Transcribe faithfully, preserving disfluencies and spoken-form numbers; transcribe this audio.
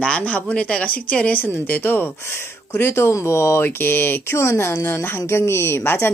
난 화분에다가 식재를 했었는데도 그래도 뭐 이게 키우는 환경이 맞아.